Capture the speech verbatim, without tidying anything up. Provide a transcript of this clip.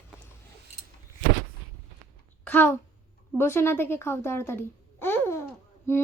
খাও, বসে না থেকে খাও তাড়াতাড়ি।